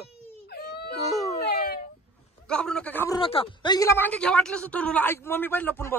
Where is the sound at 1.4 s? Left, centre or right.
Left.